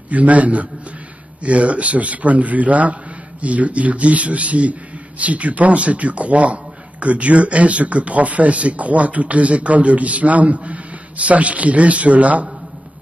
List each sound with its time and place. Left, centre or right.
0.1 s speech: right